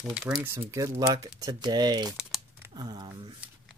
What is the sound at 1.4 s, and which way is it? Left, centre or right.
Speech, right.